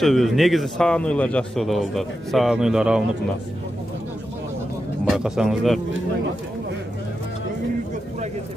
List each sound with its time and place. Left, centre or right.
0.0 s a man's voice: centre
5.1 s a man's voice: centre